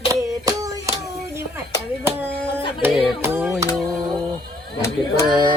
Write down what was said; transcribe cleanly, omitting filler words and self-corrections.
Day to you ยิ้มหน่อย Happy birthday to you. Happy birthday.